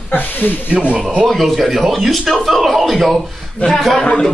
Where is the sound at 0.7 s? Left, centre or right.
Right.